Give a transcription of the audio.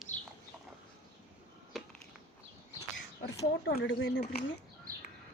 ஒரு ஃபோட்டோ ஒன்று எடுங்க. என்ன எப்படிங்க?